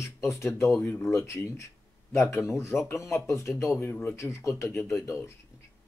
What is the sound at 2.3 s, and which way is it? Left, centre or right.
Speech, left.